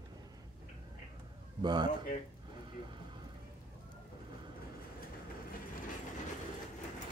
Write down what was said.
But Okay, thank you.